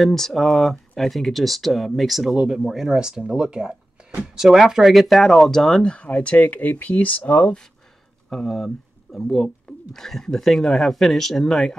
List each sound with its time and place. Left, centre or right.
0.0 s speech: centre; by 7.5 s left
8.3 s speech: centre